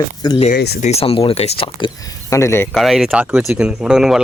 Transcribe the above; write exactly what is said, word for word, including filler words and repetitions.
ഇല്ലേ ഗൈസ്, ഇത് ഈ സംഭവമാണ് ഗൈസ്. ചാക്ക് കണ്ടില്ലേ? കഴയിൽ ചാക്ക് വെച്ചിരിക്കുന്നു. ഇവിടെ ഇങ്ങനെ വെള്ളം.